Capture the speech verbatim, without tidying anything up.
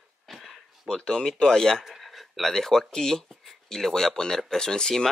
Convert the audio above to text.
Volteo mi toalla, la dejo aquí y le voy a poner peso encima.